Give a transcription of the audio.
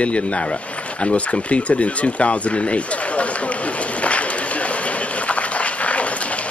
Billion naira and was completed in 2008.